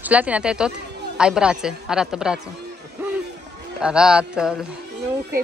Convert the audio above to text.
Și la tine te tot? Ai brațe, arată brațul. Arată-l. Nu, că e.